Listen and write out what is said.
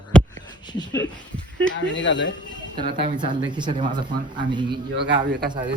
आम्ही निघालोय. तर आता आम्ही चाललोय, खिशात आहे माझा फोन आणि योगा कसा.